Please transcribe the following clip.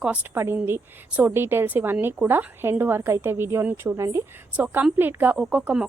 Cost పడింది, so details ఇవన్నీ కూడా ఎండ్ వరకు అయితే వీడియోని చూడండి. సో కంప్లీట్గా ఒక్కొక్క మొక్క.